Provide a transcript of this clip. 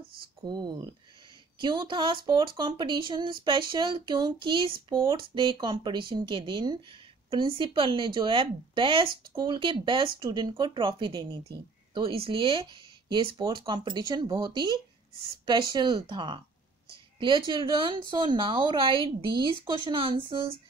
school. क्यों था sports competition special? क्योंकि sports day competition के दिन प्रिंसिपल ने जो है बेस्ट स्कूल के बेस्ट स्टूडेंट को ट्रॉफी देनी थी, तो इसलिए ये स्पोर्ट्स कंपटीशन बहुत ही स्पेशल था। Clear children? So now write these question answers.